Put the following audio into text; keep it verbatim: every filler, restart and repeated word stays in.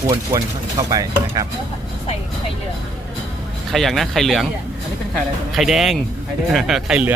กวนกวนเข้าไปนะครับ ใส่ไข่เหลือง ไข่อย่างนะไข่เหลือง อันนี้เป็นไข่อะไร ไข่แดง ไข่แดง ไข่เหลือง.